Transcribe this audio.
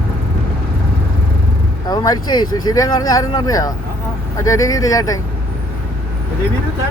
അപ്പോൾ മരിച്ചേ. സുശീല എന്ന് പറഞ്ഞാൽ ആരെന്നറിയോ? മറ്റേ രവിയുടെ ചേട്ടൻ. രവിയുടെ.